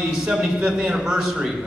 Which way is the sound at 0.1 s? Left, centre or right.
Centre.